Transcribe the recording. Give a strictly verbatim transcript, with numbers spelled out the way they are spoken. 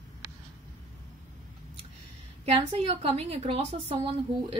Cancer, you're coming across as someone who